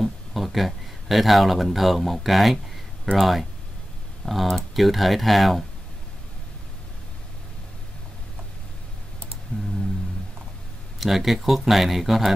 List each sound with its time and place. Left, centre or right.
0.0 s speech: centre
9.5 s music: left
11.0 s speech: centre